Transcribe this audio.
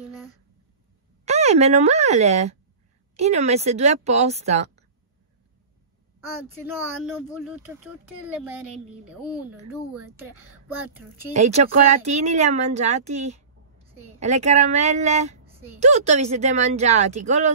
Meno male. Io ne ho messe due apposta. Anzi, no, hanno voluto tutte le merendine. 1, 2, 3, 4, 5. E i cioccolatini li ha mangiati? Sì. E le caramelle? Sì. Tutto vi siete mangiati.